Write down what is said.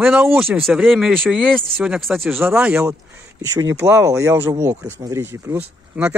Мы научимся, время еще есть. Сегодня, кстати, жара, я вот еще не плавал, а я уже мокрый, смотрите, плюс.